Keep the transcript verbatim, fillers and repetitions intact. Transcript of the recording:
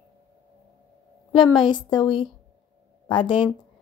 لما يستوي بعدين.